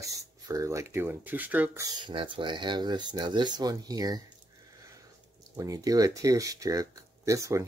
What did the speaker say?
For like doing two strokes, and that's why I have this. Now this one here, when you do a two stroke, this one